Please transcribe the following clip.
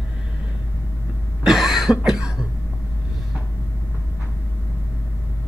(no speech)